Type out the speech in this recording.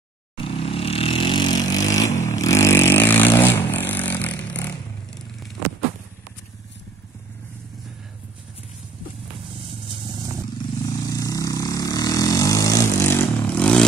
(no speech)